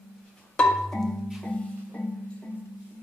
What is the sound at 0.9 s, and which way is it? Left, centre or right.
Music, centre.